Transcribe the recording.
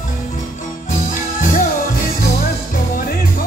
¡Qué bonito esto, bonito!